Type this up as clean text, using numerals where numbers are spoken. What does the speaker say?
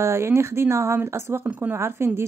يعني خديناها من الأسواق نكونوا عارفين.